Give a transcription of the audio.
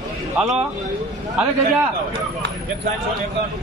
હાલો, હાલે ગજા. 151.